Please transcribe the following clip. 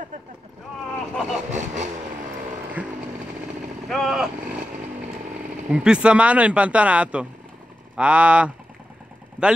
No! No! Un pizzamano impantanato. Ah. Da